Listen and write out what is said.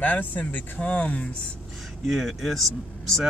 Madison becomes... Yeah, S.